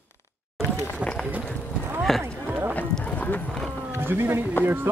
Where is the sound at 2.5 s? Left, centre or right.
Right.